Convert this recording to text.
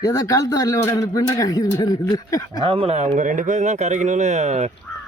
ஏதோ கழுத்து வரல உட்காந்து பின்ன கரைக்கிற மாதிரி இருக்குது. ஆமாண்ணா, அவங்க ரெண்டு பேரும் தான் கரைக்கணும்னு.